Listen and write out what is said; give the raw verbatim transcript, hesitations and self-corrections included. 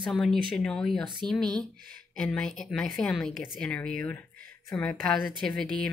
Someone You Should Know, you'll see me and my, my family gets interviewed for my positivity.